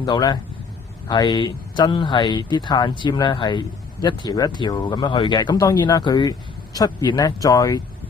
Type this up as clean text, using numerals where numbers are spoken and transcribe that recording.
到咧係真係啲碳纖咧係一條一條咁樣去嘅。咁當然啦，佢出邊咧再。